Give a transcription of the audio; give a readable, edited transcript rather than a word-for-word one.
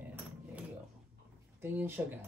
There you go. Ganyan siya, guys.